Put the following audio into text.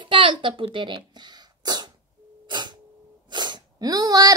Altă putere. Nu.